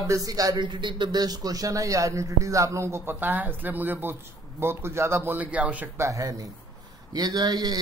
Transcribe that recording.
Basic identity पे based question है। ये आइडेंटिटीज आप लोगों को पता है, इसलिए मुझे बहुत बहुत कुछ ज्यादा बोलने की आवश्यकता है नहीं। ये जो है ये।